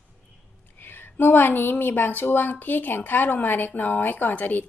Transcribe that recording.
เมื่อวานนี้มีบางช่วงที่แข็งค่าลงมาเล็กน้อยก่อนจะดีด